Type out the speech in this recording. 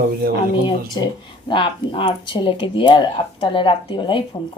আমি হচ্ছে আর ছেলেকে দিয়ে আর তাহলে রাত্রিবেলায় ফোন।